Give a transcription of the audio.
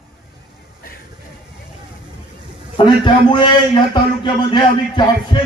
आणि त्यामुळे या तालुक्यामध्ये आम्ही 400.